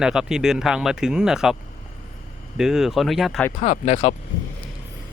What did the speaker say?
นะครับที่เดินทางมาถึงนะครับ เด้อขออนุญาตถ่ายภาพนะครับ